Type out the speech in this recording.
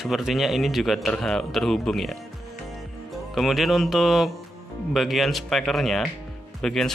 Sepertinya ini juga terhubung ya. Kemudian untuk bagian speakernya,